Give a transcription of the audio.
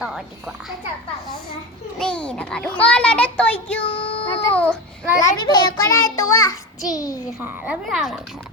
ต่อดีกว่า จะจับตัดแล้วนะ นี่นะคะ ทุกคนเราได้ตัว U และพี่เพลก็ได้ตัว G ค่ะ แล้วพี่เราล่ะคะ